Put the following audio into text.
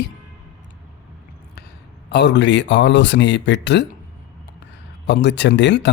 அவர்களுடைய ஆலோசனையை பெற்று பங்குச்சந்தையில்.